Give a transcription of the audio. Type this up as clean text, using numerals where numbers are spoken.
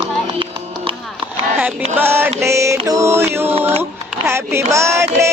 Happy birthday to you, happy birthday.